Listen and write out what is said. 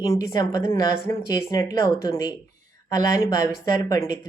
ఇంటి సంపదను నాశనం చేసినట్లు అవుతుంది. అలా అని భావిస్తారు పండితులు.